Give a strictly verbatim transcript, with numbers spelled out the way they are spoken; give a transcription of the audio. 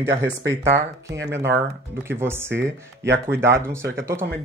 A respeitar quem é menor do que você e a cuidar de um ser que é totalmente